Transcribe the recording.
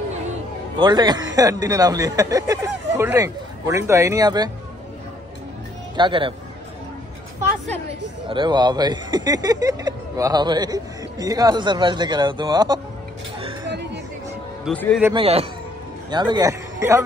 Cold drink, aunty ने नाम लिया। Cold drink, cold drink तो है ही नहीं यहाँ पे। क्या करें अब? Fast service. अरे वाह भाई, वाह भाई, ये कहाँ से सरप्राइज लेकर आए हो तुम? आओ दूसरी जेब में क्या है? यहाँ पे क्या है? यहाँ।